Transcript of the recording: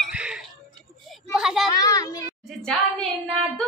जाने ना।